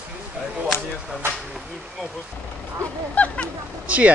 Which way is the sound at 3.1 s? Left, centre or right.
Centre.